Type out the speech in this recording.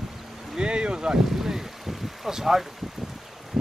Lê aí, Osvaldo, leia. Osvaldo.